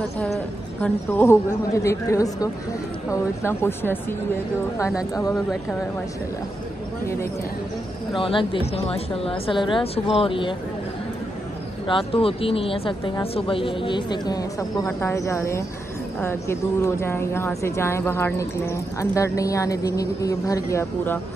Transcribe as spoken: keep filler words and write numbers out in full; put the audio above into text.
है, घंटों हो गए मुझे देखते हुए उसको, और इतना खुश नसीब है कि वो खाना काबा में बैठा हुआ है माशाल्लाह। ये देखें रौनक देखें माशाल्लाह, ऐसा लग रहा है सुबह हो रही है, रात तो होती नहीं है, सकता यहाँ सुबह ही है। ये देखें सबको हटाए जा रहे हैं कि दूर हो जाएं, यहाँ से जाएं, बाहर निकलें, अंदर नहीं आने देंगे क्योंकि ये भर गया पूरा।